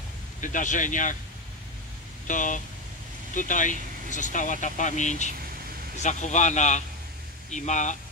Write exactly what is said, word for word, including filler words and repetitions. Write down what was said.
Wydarzeniach, to tutaj została ta pamięć zachowana i ma.